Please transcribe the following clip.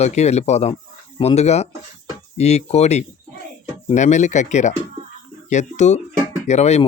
వెళ్ళిపోదాం. ముందుగా ఈ కోడి నెమలి కక్కెర, ఎత్తు 23.